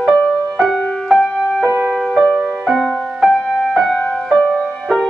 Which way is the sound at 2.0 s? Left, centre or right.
Centre.